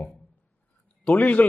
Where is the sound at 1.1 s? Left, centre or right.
Left.